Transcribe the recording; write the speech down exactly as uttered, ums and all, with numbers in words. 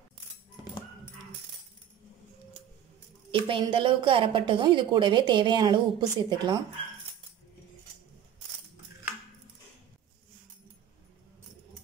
இப்போ இந்த அளவுக்கு அரைப்பட்டதும் இது கூடவே தேவையான அளவு உப்பு சேர்த்துக்கலாம்.